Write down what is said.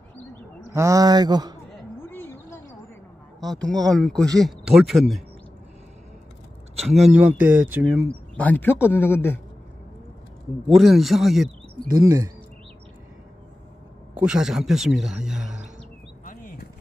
아이고. 아, 동강할미꽃이 덜 폈네. 작년 이맘때쯤이면 많이 폈거든요. 근데 올해는 이상하게 늦네. 꽃이 아직 안 폈습니다. 이야.